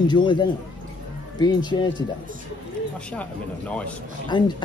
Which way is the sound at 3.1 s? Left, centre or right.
Centre.